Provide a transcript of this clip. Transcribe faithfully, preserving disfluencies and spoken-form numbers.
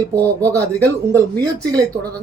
போ போகாதீர்கள். உங்கள் முயற்சிகளை தொடருங்கள்.